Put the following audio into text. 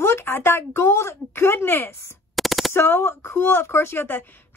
Look at that gold goodness. So cool. Of course, you got the